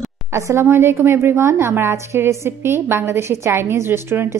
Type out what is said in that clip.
আসসালামু আলাইকুম এভরিওয়ান, আমার আজকের recipe Bangladeshi Chinese restaurant.